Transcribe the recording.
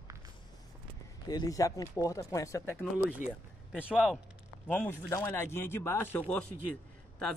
Ele já comporta com essa tecnologia. Pessoal, vamos dar uma olhadinha de baixo. Eu gosto de tá